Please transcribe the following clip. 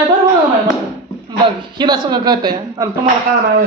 बरोबर नाही? बघ, हिला सगळं कळतंय आणि तुम्हाला का नाही?